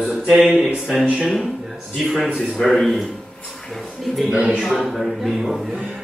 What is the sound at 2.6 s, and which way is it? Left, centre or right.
Speech, centre.